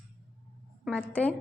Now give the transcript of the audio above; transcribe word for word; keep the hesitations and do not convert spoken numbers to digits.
ಮತ್ತು.